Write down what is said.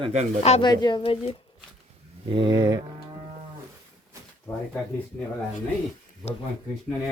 આ બાજુ, આ બાજુ. એ દ્વારિકાધીશને ઓલા નહીં, ભગવાન કૃષ્ણને.